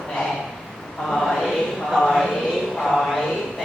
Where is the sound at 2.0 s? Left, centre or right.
Centre.